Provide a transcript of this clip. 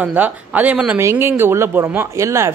வந்தால் அதே மாதிரி நம்ம எங்கெங்கே உள்ளே போகிறோமோ எல்லா.